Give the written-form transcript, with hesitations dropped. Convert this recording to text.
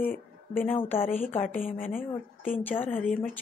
बिना उतारे ही काटे हैं मैंने, और 3-4 हरी मिर्च।